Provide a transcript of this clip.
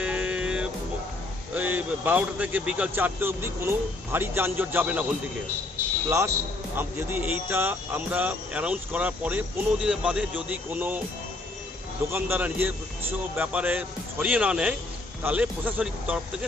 এই 12টা থেকে বিকাল 4টে অবধি কোনো ভারী যানজট যাবে না ওখান থেকে। প্লাস যদি এইটা আমরা অ্যানাউন্স করার পরে 15 দিনের বাদে যদি কোনো দোকানদাররা নিজস্ব ব্যাপারে সরিয়ে না নেয়, তাহলে প্রশাসনিক তরফ থেকে।